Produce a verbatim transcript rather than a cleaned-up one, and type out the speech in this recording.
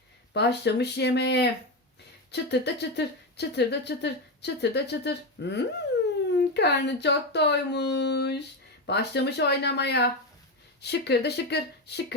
Başlamış yemeğe. Çıtır da çıtır, çıtır da çıtır, çıtır da çıtır. Hmm, karnı çok doymuş. Başlamış oynamaya. Şıkır da şıkır, şıkır.